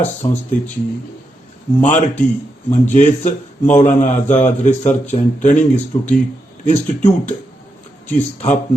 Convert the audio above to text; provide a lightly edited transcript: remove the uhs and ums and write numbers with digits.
संस्थेची मार्टी म्हणजेच Maulana Azad Research and Training Institute ची स्थापना.